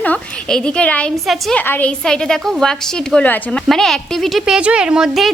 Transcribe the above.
এইদিকে রাইমস আছে, আর এই সাইডে দেখো ওয়ার্কশিটগুলো আছে, মানে অ্যাক্টিভিটি পেজও এর মধ্যেই।